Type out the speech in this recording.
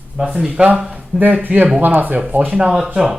맞습니까? 근데 뒤에 뭐가 나왔어요? but이 나왔죠?